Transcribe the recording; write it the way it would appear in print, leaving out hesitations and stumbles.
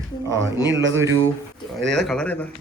ഇനിയുള്ളതൊരു ഏതാ കളർ ഏതാ?